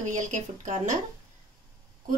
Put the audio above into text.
VLK food corner.